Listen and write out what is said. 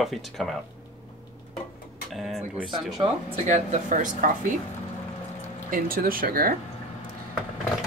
Coffee to come out. And it's we're essential to get the first coffee into the sugar.